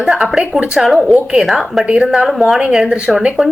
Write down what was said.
வந்து அப்படியே குடிச்சாலும் ஓகே தான். பட் இருந்தாலும் மார்னிங் எழுந்திரிச்ச உடனே.